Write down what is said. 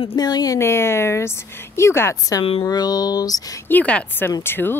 Millionaires, you got some rules, you got some tools.